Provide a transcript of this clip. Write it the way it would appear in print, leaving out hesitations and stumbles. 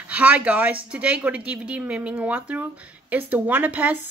Hi guys, today go to DVD making a walkthrough. It's the Wonderpets